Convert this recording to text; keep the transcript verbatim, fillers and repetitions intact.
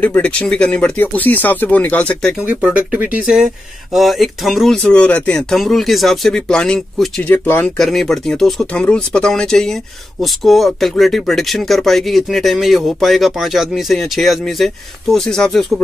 Prediction भी करनी पड़ती है, उसी हिसाब से वो निकाल सकता है। क्योंकि प्रोडक्टिविटी से एक थंब रूल्स जो रहते हैं, थंब रूल के हिसाब से भी प्लानिंग, कुछ चीजें प्लान करनी पड़ती हैं, तो उसको थंब रूल्स पता होने चाहिए, उसको कैलकुलेटिव प्रेडिक्शन कर पाएगी इतने टाइम में ये हो पाएगा पांच आदमी से या छह आदमी से, तो उस हिसाब से उसको।